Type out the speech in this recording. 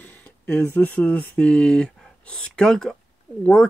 This is the Skunk Works.